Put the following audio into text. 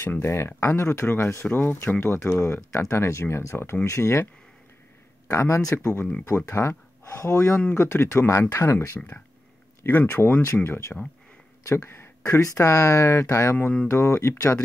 인데 안으로 들어갈수록 경도가 더 단단해지면서 동시에 까만색 부분보다 허연 것들이 더 많다는 것입니다. 이건 좋은 징조죠. 즉 크리스탈 다이아몬드 입자들이.